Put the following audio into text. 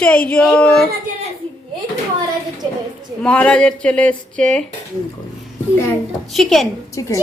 এই যে মহারাজের চলে এসছে। চিকেন।